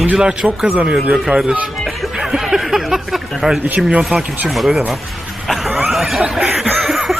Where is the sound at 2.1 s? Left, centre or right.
Centre.